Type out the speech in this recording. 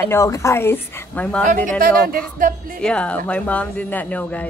Know, guys. My mom did not know. There is the plate. Yeah, my mom did not know, guys.